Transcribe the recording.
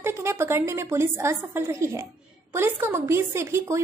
तक इन्हें पकड़ने में पुलिस असफल रही है। पुलिस को मुखबिर से भी कोई।